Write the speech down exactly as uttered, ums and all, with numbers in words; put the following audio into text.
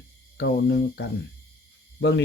เก้าหนึ่งกัน เบิ่ง